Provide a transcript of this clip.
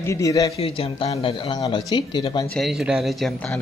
Lagi di review jam tangan dari Elang Aloci. Di depan saya ini sudah ada jam tangan.